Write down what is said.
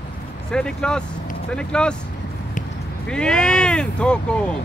Se, Niklas! Se, Niklas! Fint, Håkon!